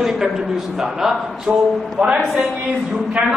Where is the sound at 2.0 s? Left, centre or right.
Centre.